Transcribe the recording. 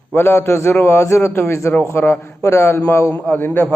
വലാ തസിറു വാസിറത്തു വിസ്റ ഉഖ്റ, ഒരാത്മാവും അതിന്റെ